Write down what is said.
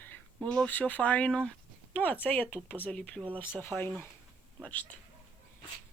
Було все файно. Ну, а це я тут позаліплювала все файно. Бачите.